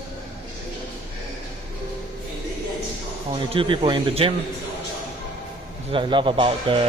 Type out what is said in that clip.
Only two people in the gym. This is what I love about the